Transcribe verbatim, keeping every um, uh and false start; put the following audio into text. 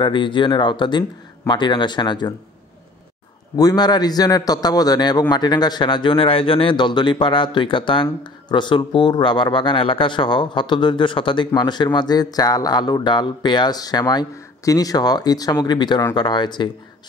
রিজিয়নের আওতাধীন মাটিরাঙ্গা সেনা জোন। গুইমারা রিজিয়নের তত্ত্বাবধানে এবং মাটিরাঙ্গা সেনা জোনের আয়োজনে দলদলিপাড়া, তৈকাতাং, রসুলপুর, রাবার বাগান এলাকাসহ হতদরিদ্র শতাধিক মানুষের মাঝে চাল, আলু, ডাল, পেঁয়াজ, সেমাই, চিনিসহ ঈদ সামগ্রী বিতরণ করা হয়েছে।